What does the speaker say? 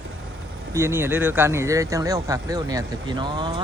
ปีนี้ฤดูกาลนี้จะได้จังเร็วคักเร็วเนี่ยแต่พี่น้อ